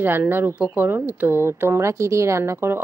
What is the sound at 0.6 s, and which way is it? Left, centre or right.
Speech, centre.